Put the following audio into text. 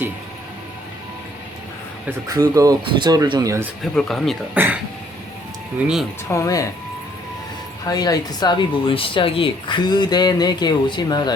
그래서 그거 구절을 좀 연습해볼까 합니다. 음이 처음에 하이라이트 사비 부분 시작이 그대 내게 오지 마라.